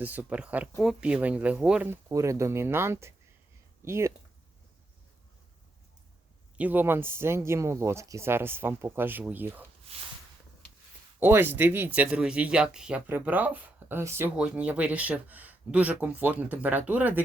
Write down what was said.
Суперхарко, півень Легорн, кури Домінант і Ломан Сенді Молодки. Зараз вам покажу їх. Ось, дивіться, друзі, як я прибрав. Сьогодні я вирішив, дуже комфортна температура.